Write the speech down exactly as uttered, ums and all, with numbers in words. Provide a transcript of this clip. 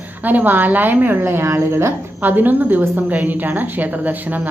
അങ്ങനെ വാലായ്മയുള്ള ആളുകൾ പതിനൊന്ന് ദിവസം കഴിഞ്ഞിട്ടാണ് ക്ഷേത്ര ദർശനം.